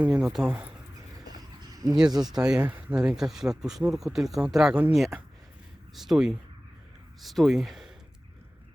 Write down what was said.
No to nie zostaje na rękach ślad po sznurku, tylko Dragon nie. Stój. Stój.